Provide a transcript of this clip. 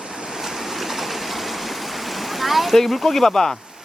저기 물고기 봐봐.